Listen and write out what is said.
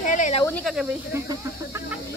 La única que me dijo.